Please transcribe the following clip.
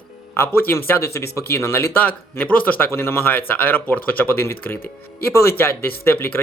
А потім сядуть собі спокійно на літак, не просто ж так вони намагаються аеропорт хоча б один відкрити, і полетять десь в теплі країни.